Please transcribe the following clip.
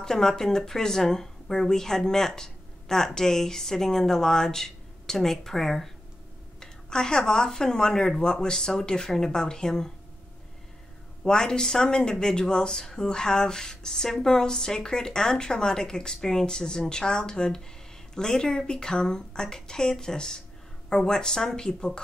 Him up in the prison where we had met that day, sitting in the lodge to make prayer. I have often wondered what was so different about him. Why do some individuals who have several sacred and traumatic experiences in childhood later become a catechist, or what some people